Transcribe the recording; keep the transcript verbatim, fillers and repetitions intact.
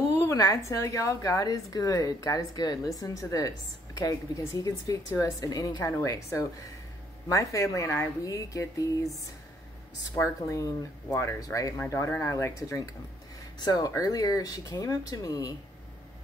Ooh, when I tell y'all God is good, God is good. Listen to this, okay? Because he can speak to us in any kind of way. So my family and I, we get these sparkling waters, right? My daughter and I like to drink them. So earlier she came up to me.